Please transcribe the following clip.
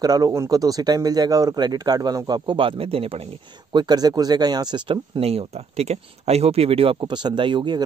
करा लो, उनको तो उसी टाइम मिल जाएगा और क्रेडिट कार्ड वालों को आपको बाद में देने पड़ेंगे। कोई कर्जे कुर्जे का यहाँ सिस्टम नहीं होता, ठीक है। I hope ये वीडियो आपको पसंद आई होगी। अगर